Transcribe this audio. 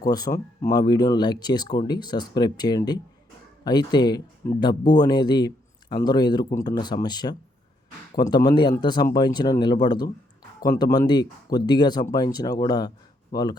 కోసం మా వీడియోను లైక్ చేసుకోండి, సబ్స్క్రైబ్ చేయండి. అయితే డబ్బు అనేది అందరూ ఎదుర్కొంటున్న సమస్య. కొంతమంది ఎంత సంపాదించినా నిలబడదు, కొంతమంది కొద్దిగా సంపాదించినా కూడా వాళ్ళు.